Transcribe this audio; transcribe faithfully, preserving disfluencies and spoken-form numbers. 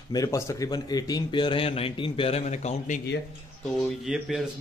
मेरे पास तकरीबन अठारह पेयर हैं या उन्नीस पेयर हैं, मैंने काउंट नहीं किए। तो ये पेयर्स।